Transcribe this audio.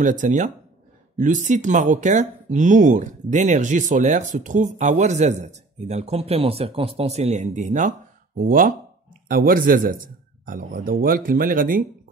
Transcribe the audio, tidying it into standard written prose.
الثانية، Le site marocain Nour d'énergie solaire se trouve à Ouarzazate. إذا ال complément circonstanciel اللي عندي هنا هو à Ouarzazate. Alors هذا هو الكلمة اللي غادي.